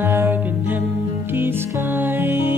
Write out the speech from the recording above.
Dark and empty sky.